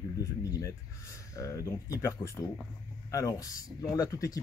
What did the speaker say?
mm, donc hyper costaud. Alors, on l'a tout équipé.